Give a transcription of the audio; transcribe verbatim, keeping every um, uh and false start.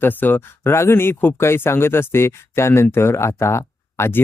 तसं रागिणी खूप काही सांगत असते. त्यानंतर आता आजी.